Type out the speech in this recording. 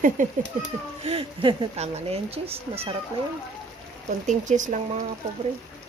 Tama na yan cheese. Masarap na yan. Kunting cheese lang, mga kapobre.